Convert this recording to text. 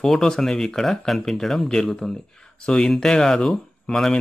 Photos అనేవి ఇక్కడ కనిపించడం జరుగుతుంది. సో ఇంతే కాదు, మనం.